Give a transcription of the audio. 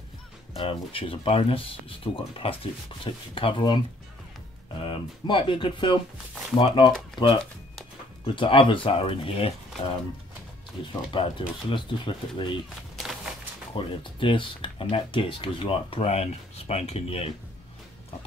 which is a bonus. It's still got the plastic protective cover on. Might be a good film, might not, but with the others that are in here, it's not a bad deal. So let's just look at the quality of the disc, and that disc is like brand spanking new. I